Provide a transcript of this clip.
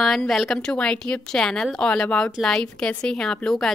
Welcome to my YouTube channel all about life. कैसे हैं आप लोग?